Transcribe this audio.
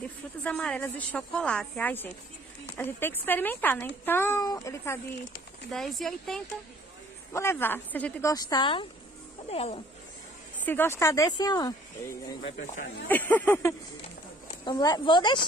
De frutas amarelas e chocolate. Ai, gente, a gente tem que experimentar, né? Então, ele tá de R$10,80. Vou levar. Se a gente gostar, cadê ela? Se gostar desse, Alan? Ei, não vai prestar não. Vamos lá, vou deixar.